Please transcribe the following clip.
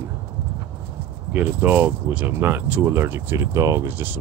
Get a dog, which I'm not too allergic to the dog. It's just